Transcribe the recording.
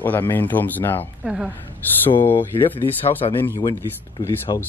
All the main tombs now. So he left this house and then he went to this house.